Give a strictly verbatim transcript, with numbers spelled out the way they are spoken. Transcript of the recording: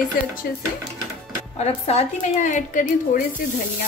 इसे अच्छे से। और अब साथ ही मैं यहाँ ऐड कर रही हूँ थोड़े से धनिया।